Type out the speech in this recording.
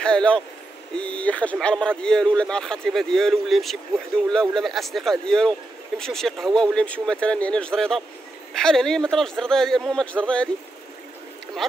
حاله، يخرج مع المرأة ديالو ولا مع الخطيبه ديالو، ولا يمشي بوحدو ولا مع الأصدقاء ديالو، يمشيو شي قهوة ولا يمشيو مثلا يعني الجريدة. بحال هنايا مثلا الجريدة هذه، المهم الجريدة هذه.